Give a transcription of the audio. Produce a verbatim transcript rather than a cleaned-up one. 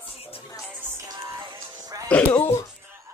No.